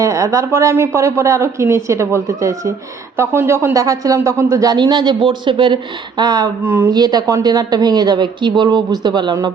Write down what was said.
তারপরে আমি পরে পরে আরও কিনেছি, এটা বলতে চাইছি। তখন যখন দেখাচ্ছিলাম তখন তো জানি না যে বোট শেপের ইয়েটা কন্টেনারটা ভেঙে যাবে, কি বলবো বুঝতে পারলাম না।